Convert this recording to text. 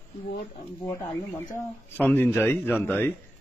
Vote हाल्नु भन्छ। सम्झिन्छ है जनता है।